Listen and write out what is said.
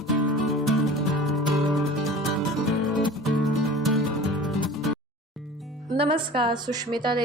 नमस्कार, सुष्मिता.